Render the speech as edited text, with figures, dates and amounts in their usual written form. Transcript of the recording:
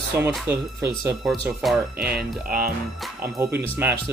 So much for the support so far, and I'm hoping to smash